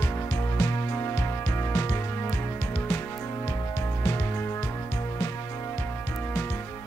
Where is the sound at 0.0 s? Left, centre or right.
Left.